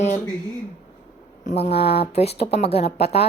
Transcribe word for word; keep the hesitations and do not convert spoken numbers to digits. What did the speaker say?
Sabihin. Mga pwesto pa, maghanap pa tayo.